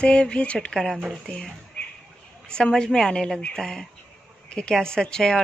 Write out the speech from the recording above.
से भी छुटकारा मिलती है। समझ में आने लगता है कि क्या सच है और।